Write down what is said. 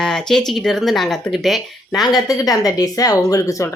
சேச்சிக்கிட்ட இருந்து நான் கற்றுக்கிட்டேன். நான் கற்றுக்கிட்ட அந்த டிஷ்ஷை உங்களுக்கு சொல்கிறேன்.